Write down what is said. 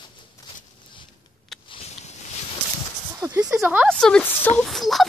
Oh, this is awesome. It's so fluffy.